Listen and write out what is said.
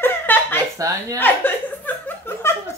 Lasagna.